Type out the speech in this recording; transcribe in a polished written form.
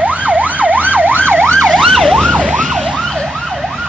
(no speech)